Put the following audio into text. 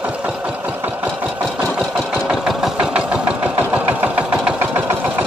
(no speech)